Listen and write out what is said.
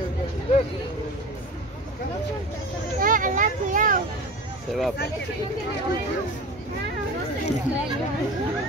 Se va, pues.